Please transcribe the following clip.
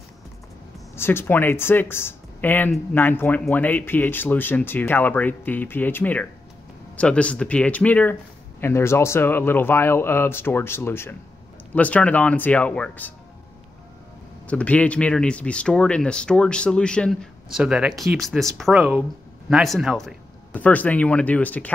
6.86, and 9.18 pH solution to calibrate the pH meter. So this is the pH meter, and there's also a little vial of storage solution. Let's turn it on and see how it works. So the pH meter needs to be stored in the storage solution so that it keeps this probe nice and healthy. The first thing you want to do is to